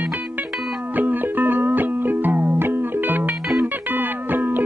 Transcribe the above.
(no speech)